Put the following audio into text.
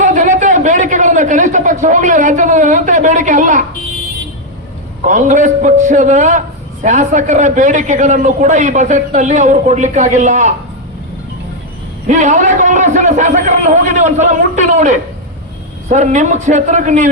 ಜನತೆಯ ಬೇಡಿಕೆಗಳನ್ನ, ಕನಿಷ್ಠ ಪಕ್ಷ ಹೋಗ್ಲಿ, ರಾಜ್ಯದ ಜನತೆಯ ಬೇಡಿಕೆ ಅಲ್ಲ, ಕಾಂಗ್ರೆಸ್ ಪಕ್ಷದ ಶಾಸಕರ ಬೇಡಿಕೆಗಳನ್ನು ಕೂಡ ಈ ಬಜೆಟ್ ನಲ್ಲಿ ಅವರು ಕೊಡ್ಲಿಕ್ಕಾಗಿಲ್ಲ. ನೀವು ಯಾವುದೇ ಕಾಂಗ್ರೆಸ್ಸಿನ ಶಾಸಕರನ್ನು ಹೋಗಿ ನೀವು ಒಂದ್ಸಲ ಮುಟ್ಟಿ ನೋಡಿ ಸರ್, ನಿಮ್ಮ ಕ್ಷೇತ್ರಕ್ಕೆ ನೀವು.